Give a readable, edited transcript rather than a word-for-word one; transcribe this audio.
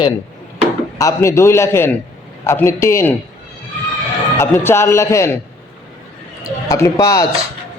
আপনি 2 লেখেন, আপনি 3, আপনি 4 লেখেন, আপনি 5।